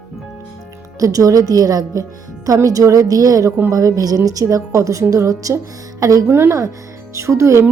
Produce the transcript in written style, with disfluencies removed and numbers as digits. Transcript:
তো জোরে দিয়ে রাখবে। তো আমি জোরে দিয়ে এরকমভাবে ভেজে নিচ্ছি, দেখো কত সুন্দর হচ্ছে। আর এগুলো না শুধু এমনি।